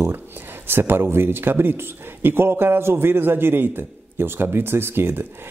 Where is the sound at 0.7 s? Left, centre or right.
Right.